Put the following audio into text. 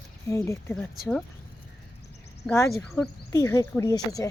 এই দেখতে পাচ্ছ গাছ ভর্তি হয়ে কুড়ি এসেছে।